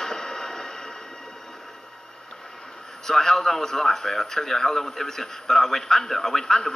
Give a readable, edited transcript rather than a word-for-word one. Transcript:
So I held on with life, eh? I tell you, I held on with everything. But I went under. I went under.